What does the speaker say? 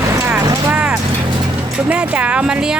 ค่ะ เพราะว่า คุณแม่จะเอามาเลี้ยง